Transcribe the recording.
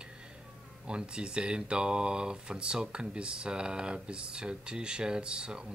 Und Sie sehen da von Socken bis T-Shirts.